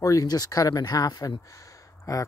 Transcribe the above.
Or you can just cut them in half and